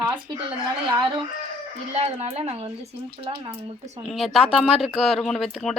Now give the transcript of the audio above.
Hospital இருந்தனால யாரும் இல்லாதனால நாங்கள் வந்து சிம்பிளாக நாங்கள் மட்டும் சொன்னோம். இங்கே தாத்தா மாதிரி இருக்க ஒரு 3 பேத்துக்கு மட்டும்.